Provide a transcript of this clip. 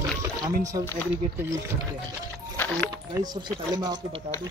हम इन सब एग्रीगेट का यूज़ करते हैं। तो गाइस सबसे पहले मैं आपको बता दूं।